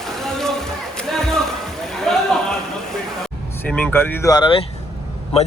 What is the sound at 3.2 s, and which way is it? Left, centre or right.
Vehicle, centre.